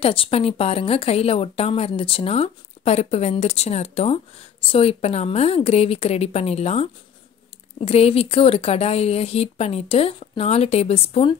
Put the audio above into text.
Touch பண்ணி பாருங்கள், கையில் ஒட்டாமல் இருந்துச்சுன்னா பருப்பு வெந்துருச்சுன்னு அர்த்தம். ஸோ இப்போ நாம் கிரேவிக்கு ரெடி பண்ணிடலாம். கிரேவிக்கு ஒரு கடாயை ஹீட் பண்ணிவிட்டு 4 டேபிள் ஸ்பூன்.